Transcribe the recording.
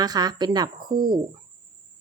นะคะ เป็นดับคู่